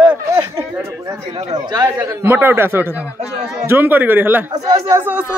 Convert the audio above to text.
ମୋଟା ଗୋଟେ ଆସ, ଗୋଟେ ଜୁମ୍ କରି କରି ହେଲା। ଆସ, ଆସ, ଆସ, ଆସ।